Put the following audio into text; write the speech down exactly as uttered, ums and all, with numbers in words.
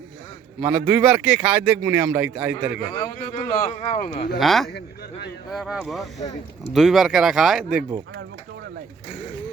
মানে দুইবার কে খায় দেখবনি আমরা এই- এই তারিখে। হ্যাঁ, দুইবার কেরা খায় দেখবো।